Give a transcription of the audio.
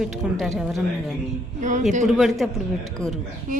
పెట్టుకుంటారు ఎవరన్నా కానీ, ఎప్పుడు పడితే అప్పుడు పెట్టుకోరు.